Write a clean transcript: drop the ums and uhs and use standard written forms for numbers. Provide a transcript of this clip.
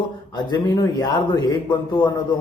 ಆ ಜಮೀನು ಯಾರ್ದು, ಹೇಗ್ ಬಂತು ಅನ್ನೋದು.